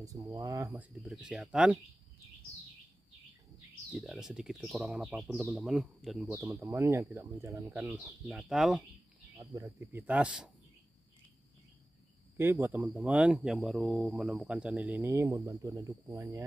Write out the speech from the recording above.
Semua masih diberi kesehatan, tidak ada sedikit kekurangan apapun teman-teman. Dan buat teman-teman yang tidak menjalankan Natal, saat beraktivitas. Oke, buat teman-teman yang baru menemukan channel ini, mohon bantuan dan dukungannya.